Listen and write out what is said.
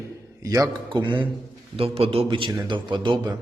Як кому до вподоби чи не до вподоби.